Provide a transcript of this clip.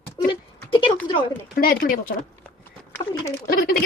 근데 되게 더 부드러워요, 근데. 근데 느낌 되게 좋잖아. 거품 되게 잘 낼 것 같아. 근데.